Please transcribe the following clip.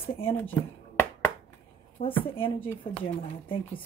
The energy? What's the energy for Gemini? Thank you.